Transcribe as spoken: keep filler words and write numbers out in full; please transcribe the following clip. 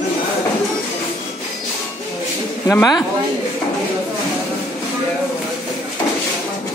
என்னம்மா?